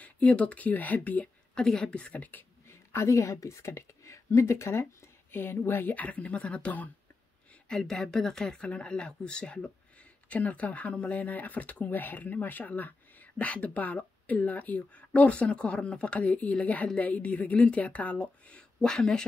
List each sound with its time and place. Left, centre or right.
0.0 s speech: centre
2.7 s a woman's voice: left; by 6.9 s centre
7.6 s speech: centre